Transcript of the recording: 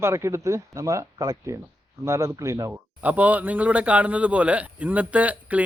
പറക്കിയെടുത്ത് നമ്മൾ കളക്ട് ചെയ്യണം, എന്നാലത് ക്ലീൻ ആവുള്ളൂ. അപ്പോൾ നിങ്ങളിവിടെ കാണുന്നത് പോലെ ഇന്നത്തെ.